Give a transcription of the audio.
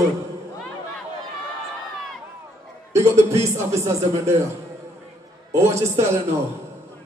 Big up the peace officers them in there. But watch your style now.